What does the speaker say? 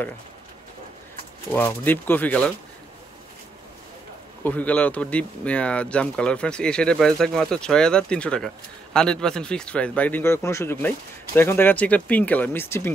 টাকা। Wow, deep coffee colour, coffee colour অথবা deep জাম colour. Friends, এই শাড়িটার প্রাইস থাকবে মাত্র 6300 টাকা, 100% fixed price, bargaining করার কোনো সুযোগ নাই। তো এখন দেখাচ্ছি একটা পিঙ্ক কালার, মিষ্টি পিঙ্ক।